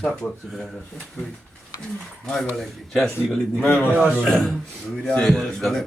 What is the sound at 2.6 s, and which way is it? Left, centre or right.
Speech, centre.